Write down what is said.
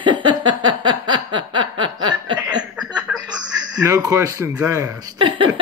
No questions asked.